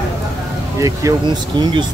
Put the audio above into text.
E aqui alguns Kings.